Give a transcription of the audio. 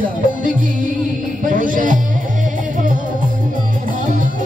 जिंदगी बन गए हो।